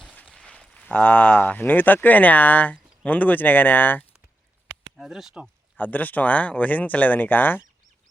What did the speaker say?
నువ్వు తక్కువేనా ముందుకు వచ్చినా కానీ. అదృష్టం. అదృష్టమా? ఊహించలేదా నీకా?